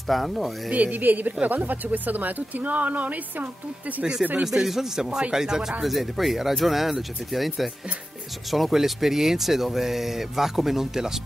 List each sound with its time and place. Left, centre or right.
0.1 s speech: centre
0.7 s a woman's voice: right
0.9 s speech: right
4.0 s speech: centre